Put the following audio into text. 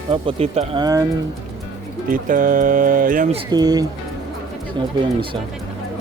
Opo, Tita Ann, Tita Yamski. Sino po yung isa?